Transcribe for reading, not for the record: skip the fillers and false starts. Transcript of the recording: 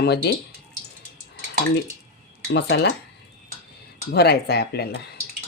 मध्ये हा मसाला भरायचा आहे आपल्याला.